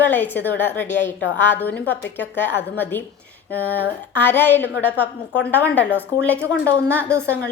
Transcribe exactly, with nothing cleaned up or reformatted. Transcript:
വിളയിച്ചത് ഇവിടെ റെഡി ആയിട്ടോ. ആദൂനും പപ്പയ്ക്കൊക്കെ അത് മതി. ആരായാലും ഇവിടെ കൊണ്ടുപോകണ്ടല്ലോ, സ്കൂളിലേക്ക് കൊണ്ടുപോകുന്ന ദിവസങ്ങളിൽ.